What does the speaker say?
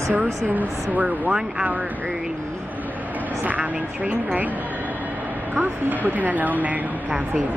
So, since we're 1 hour early sa aming train ride, coffee, buti na lang merong cafe.